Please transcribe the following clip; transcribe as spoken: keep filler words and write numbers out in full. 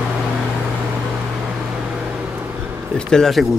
Esta es la segunda.